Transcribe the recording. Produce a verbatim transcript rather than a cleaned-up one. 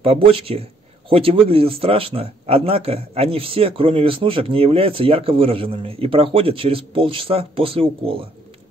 Побочки, хоть и выглядят страшно, однако они все, кроме веснушек, не являются ярко выраженными и проходят через полчаса после укола.